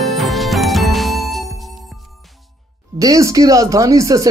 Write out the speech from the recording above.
देश की राजधानी से।